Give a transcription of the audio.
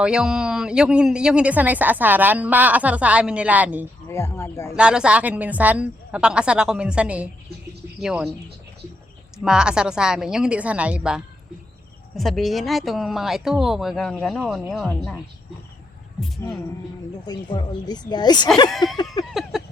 Yung hindi sanay sa asaran, maaasar sa amin ni Lani. Kaya nga, guys. Lalo sa akin minsan, mapang-asar ako minsan eh. Yun. Maaasar sa amin. Yung hindi sanay ba? Sabihin, ay, itong mga ito, mga ganon ganon, yun na. Looking for all these guys.